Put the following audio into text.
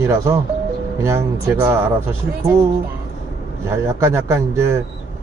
이라서 그냥 제가 알아서 싣고 약간 이제.